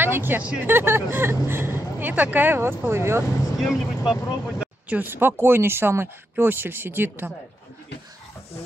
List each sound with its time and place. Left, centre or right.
0.0 s a sound: right
0.4 s speech: right
0.7 s speech: right
3.5 s speech: centre
4.6 s a sound: right
5.0 s speech: right